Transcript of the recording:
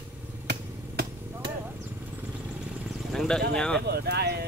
Đang đợi nhau.